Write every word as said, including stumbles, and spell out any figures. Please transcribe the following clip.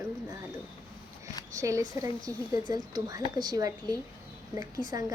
पळून आलो. शैलेश सरांची ही गझल तुम्हाला कशी वाटली नक्की सांगा.